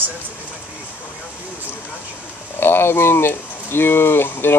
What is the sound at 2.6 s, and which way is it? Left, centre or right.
Speech, left.